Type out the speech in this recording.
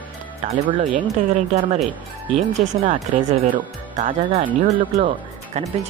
టాలీవుడ్లో young tiger NTR మరి ఏం చేసినా క్రేజే వేరు. తాజాగా న్యూ లుక్లో కనిపించి.